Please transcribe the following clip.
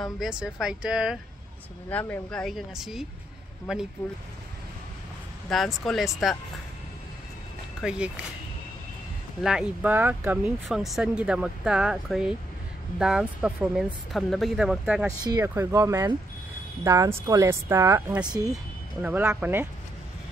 Best fighter Sumila ꯃꯦꯝꯒ ꯑꯩꯒ ꯉꯁꯤ ꯃꯅꯤꯄꯨꯔ ꯗꯥꯟꯁ ꯀꯣꯂꯦꯖꯇ ꯑꯩꯈꯣꯏꯒꯤ ꯂꯥꯛꯏꯕ ꯀꯃꯤꯡ ꯐꯪꯁꯟꯒꯤꯗꯃꯛꯇ ꯑꯩꯈꯣꯏ ꯗꯥꯟꯁ ꯄꯔꯐꯣꯔꯃꯦꯟꯁ ꯊꯝꯅꯕꯒꯤꯗꯃꯛꯇ ꯉꯁꯤ ꯑꯩꯈꯣꯏ ꯒꯣꯔꯃꯦꯟ ꯗꯥꯟꯁ ꯀꯣꯂꯦꯖꯇ ꯉꯁꯤ ꯎꯅꯕ ꯂꯥꯛꯄꯅꯦ।